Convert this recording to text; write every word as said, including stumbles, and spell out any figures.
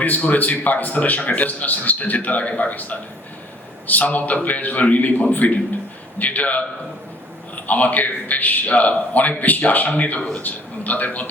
Notice করেছি পাকিস্তানের সঙ্গে টেস্ট ম্যাচ সিরিজটা জেতার আগে পাকিস্তানে some of the players were really confident, যেটা আমাকে বেশ আহ, অনেক বেশি আশান্বিত করেছে এবং তাদের মধ্যে।